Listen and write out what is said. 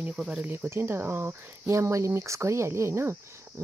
बहिनीकोबाट लिएको थिएँ नि त। यहाँ मैले मिक्स गरिहालेँ होइन।